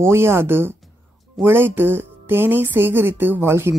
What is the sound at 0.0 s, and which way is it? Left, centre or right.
Speech, centre.